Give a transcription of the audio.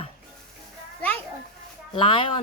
Lion. Lion.